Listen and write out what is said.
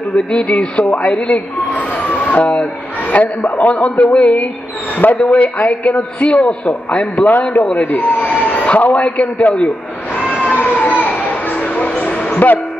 To the deities, so I really, and on the way, by the way, I cannot see also. I am blind already. How I can tell you? But